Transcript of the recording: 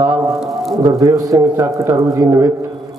گردیو سنگھ چک ٹرو جی نمت۔